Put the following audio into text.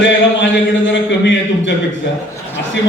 द्यायला माझ्याकडे जरा कमी आहे तुमच्यापेक्षा, अशी.